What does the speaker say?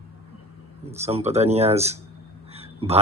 संपदा नियाज.